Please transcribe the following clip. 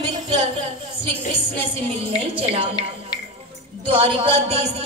मित्र श्री कृष्ण से मिलने चला। द्वारिकाधीश।